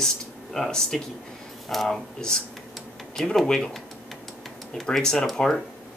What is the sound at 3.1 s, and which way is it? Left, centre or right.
Speech, centre.